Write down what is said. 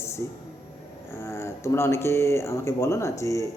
এসেছি। তোমরা অনেকে আমাকে বলো না যে।